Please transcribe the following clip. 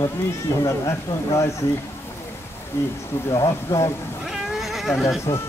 Die 138, die Stute Hoffnung von der Zucht.